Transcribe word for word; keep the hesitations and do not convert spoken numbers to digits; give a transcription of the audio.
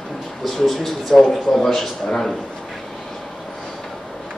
Да се осмисли цялото това ваше старание.